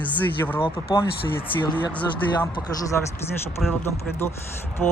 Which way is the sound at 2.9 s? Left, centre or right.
Centre.